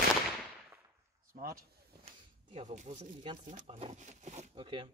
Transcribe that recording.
Smart. Digga, wo sind denn die ganzen Nachbarn hin? Okay.